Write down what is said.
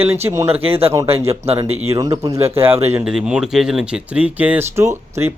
నుంచి 3.5 కేజీ దాకా ఉంటాయని చెప్తున్నారండి. ఈ రెండు పుంజుల యొక్క యావరేజ్ అండి ఇది. 3 కేజీల నుంచి 3 kgs to 3.